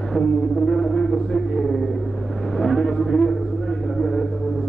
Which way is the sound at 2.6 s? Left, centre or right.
Centre.